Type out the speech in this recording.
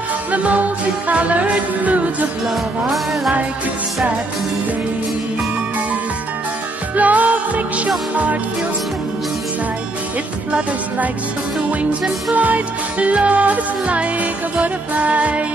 The multicolored moods of love are like its satin wings. Love makes your heart feel strange inside. It flutters like soft wings in flight. Love is like a butterfly.